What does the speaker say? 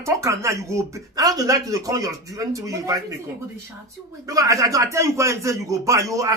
Talk am now, you go. I don't like to dey come your anything wey you invite me come. You go dey shout. You wait. Because I tell you quiet say you go buy. You.